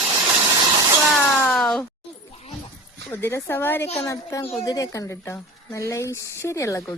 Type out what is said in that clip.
കുതിര സവാരിയൊക്കെ നടത്താൻ കുതിരയൊക്കെ ഉണ്ട് കേട്ടോ. നല്ല ഐശ്വര്യമുള്ള കുതിര.